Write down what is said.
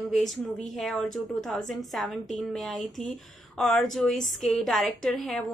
language movie है और जो 2017 में आई थी और जो इसके डायरेक्टर हैं वो